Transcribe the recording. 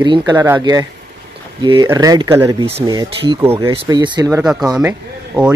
Green colour आ गया है, ये रेड कलर भी इसमें है, ठीक हो गया। इस पर ये सिल्वर का काम है और।